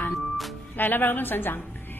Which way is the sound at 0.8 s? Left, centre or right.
Left.